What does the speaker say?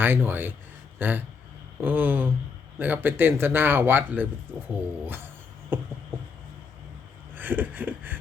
ายหน่อยนะ เออนะครับไปเต้นซะหน้าวัดเลยโอ้โห